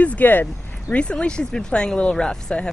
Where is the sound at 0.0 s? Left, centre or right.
Left.